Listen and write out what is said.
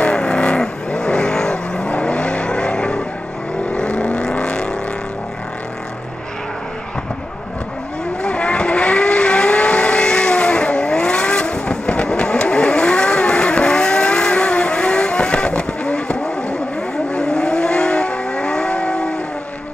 (no speech)